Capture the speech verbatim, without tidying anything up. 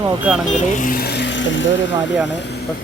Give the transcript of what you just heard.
നോക്കുകയാണെങ്കിൽ എന്തോ ഒരു മാതിരിയാണ്.